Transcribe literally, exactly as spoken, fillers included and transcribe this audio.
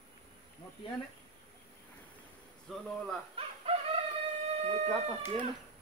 No tiene. Solo las muy capas tiene.